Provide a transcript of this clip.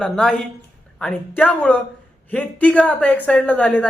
नाही आणि त्यामुळं हे तिघं आता एक साईडला झालेत.